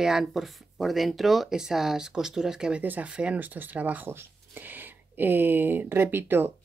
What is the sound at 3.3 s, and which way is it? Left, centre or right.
Speech, right.